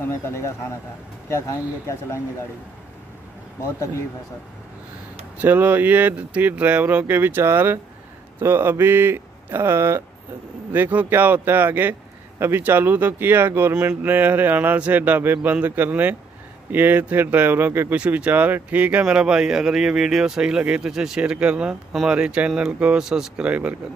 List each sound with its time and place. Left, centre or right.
0.0 s speech: left
5.4 s speech: right
10.7 s speech: right
13.7 s speech: right